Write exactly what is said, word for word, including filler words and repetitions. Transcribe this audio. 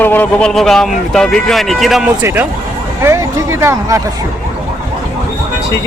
বড় বড় গোপালভোগ আম, তাও বিক্রি হয়নি। কি দাম বলছে এটা? এই ঠিকই দাম আঠাশশো। ঠিক।